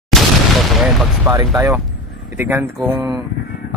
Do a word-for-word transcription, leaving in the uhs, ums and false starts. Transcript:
So ngayon pag-sparring tayo. Titignan kung